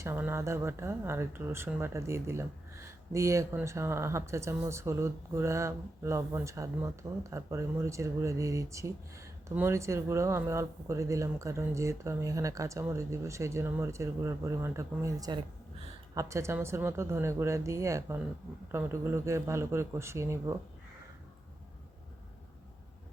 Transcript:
সামান্য আদা বাটা আর একটু রসুন বাটা দিয়ে দিলাম। দিয়ে এখন হাফ চা চামচ হলুদ গুঁড়া, লবণ স্বাদ মতো, তারপরে মরিচের গুঁড়া দিয়ে দিচ্ছি। তো মরিচের গুঁড়াও আমি অল্প করে দিলাম, কারণ যেহেতু আমি এখানে কাঁচা মরিচ দিব সেই জন্য মরিচের গুঁড়ার পরিমাণটা কমিয়ে দিচ্ছি। আর হাফ চা চামচের মতো ধনে গুঁড়া দিয়ে এখন টমেটোগুলোকে ভালো করে কষিয়ে নিব।